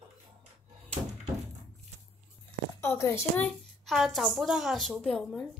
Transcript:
OK，现在他找不到他的手表，我们。